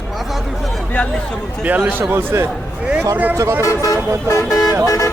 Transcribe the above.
4200 বলছে। সর্বোচ্চ কত বলছে এখন পর্যন্ত?